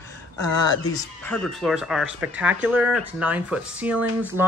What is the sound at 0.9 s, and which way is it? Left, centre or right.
Speech, centre.